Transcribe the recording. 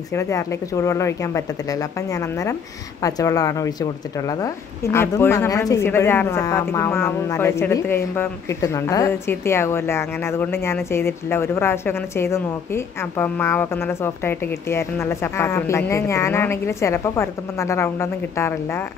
മിക്സിയുടെ ജാറിലേക്ക് ചൂടുവെള്ളം ഒഴിക്കാൻ പറ്റത്തില്ലല്ലോ. അപ്പം ഞാൻ അന്നേരം പച്ചവെള്ളമാണ് ഒഴിച്ച് കൊടുത്തിട്ടുള്ളത്. പിന്നെ എപ്പോഴും നമ്മുടെ മിക്സിയുടെ ജാറിൽ ചപ്പാത്തിക്ക് മാവ് നല്ല കുഴച്ചെടുത്ത് കഴിയുമ്പം കിട്ടുന്നുണ്ട്, അത് ചീത്തയാകുമല്ലോ. അങ്ങനെ അതുകൊണ്ട് ഞാൻ ചെയ്തിട്ടില്ല. ഒരു പ്രാവശ്യം അങ്ങനെ ചെയ്ത് നോക്കി. അപ്പം മാവൊക്കെ നല്ല സോഫ്റ്റായിട്ട് കിട്ടിയായിരുന്നു, നല്ല ചപ്പാത്തി. പിന്നെ ഞാനാണെങ്കിൽ ചിലപ്പോൾ പരത്തുമ്പോൾ നല്ല റൗണ്ടൊന്നും കിട്ടാറില്ല.